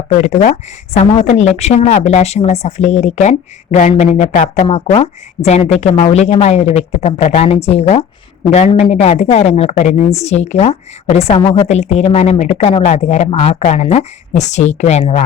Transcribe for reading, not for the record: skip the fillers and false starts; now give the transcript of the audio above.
ഉറപ്പുവരുത്തുക, സമൂഹത്തിന്റെ ലക്ഷ്യങ്ങളും അഭിലാഷങ്ങളും സഫലീകരിക്കാൻ ഗവൺമെന്റിനെ പ്രാപ്തമാക്കുക, ജനതയ്ക്ക് മൗലികമായ ഒരു വ്യക്തിത്വം പ്രദാനം ചെയ്യുക, ഗവൺമെന്റിന്റെ അധികാരങ്ങൾക്ക് പരിധി നിശ്ചയിക്കുക, ഒരു സമൂഹത്തിൽ തീരുമാനമെടുക്കാനുള്ള അധികാരം ആർക്കാണെന്ന് നിശ്ചയിക്കുക എന്നതാണ്.